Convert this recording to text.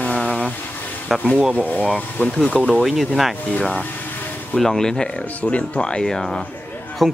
đặt mua bộ cuốn thư câu đối như thế này thì là vui lòng liên hệ số điện thoại.